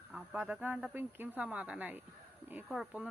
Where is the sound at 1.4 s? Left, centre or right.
Right.